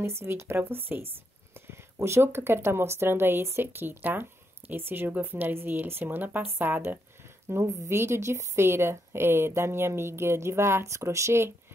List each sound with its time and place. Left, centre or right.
0.0 s speech: right